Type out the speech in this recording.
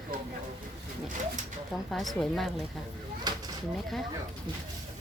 เนี่ยท้องฟ้าสวยมากเลยค่ะ เห็นไหมคะ